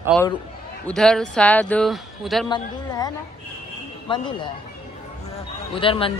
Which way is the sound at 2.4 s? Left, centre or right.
Centre.